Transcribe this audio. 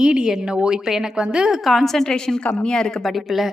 என்னவோ, இப்போ எனக்கு வந்து கான்சன்ட்ரேஷன் கம்மியாக இருக்குது படிப்பில்.